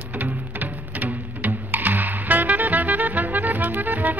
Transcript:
(no speech)